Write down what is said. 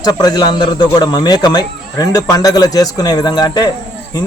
రాష్ట్ర ప్రజలందరితో కూడా మమేకమై రెండు పండగలు చేసుకునే విధంగా, అంటే